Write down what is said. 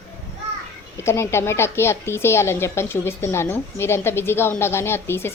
ఇక్కడ నేను టమాటాకి అది తీసేయాలని చెప్పని చూపిస్తున్నాను. మీరు ఎంత బిజీగా ఉన్నా కానీ అది తీసేసి.